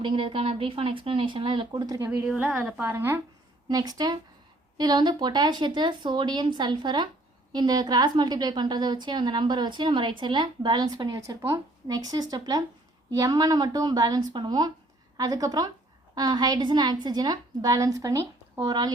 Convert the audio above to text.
அப்படிங்கிறதுக்கான ப்ரீஃபான எக்ஸ்ப்ளனேஷன்லாம் இதில் கொடுத்துருக்கேன் வீடியோவில், அதில் பாருங்கள். நெக்ஸ்ட்டு இதில் வந்து பொட்டாசியத்தை, சோடியம், சல்ஃபரை இந்த கிராஸ் மல்டிப்ளை பண்ணுறதை வச்சு அந்த நம்பரை வச்சு நம்ம ரைட் சைடில் பேலன்ஸ் பண்ணி வச்சுருப்போம். நெக்ஸ்ட்டு ஸ்டெப்பில் எம்எனை மட்டும் பேலன்ஸ் பண்ணுவோம். அதுக்கப்புறம் ஹைட்ரஜன் ஆக்சிஜனை பேலன்ஸ் பண்ணி ஓவரால்.